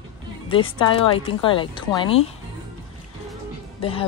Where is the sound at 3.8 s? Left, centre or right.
Centre.